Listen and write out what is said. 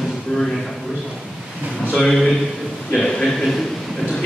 There's a brewery and a couple of restaurants. So it